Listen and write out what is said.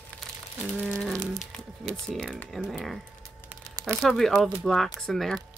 And then, if you can see in there, that's probably all the blacks in there.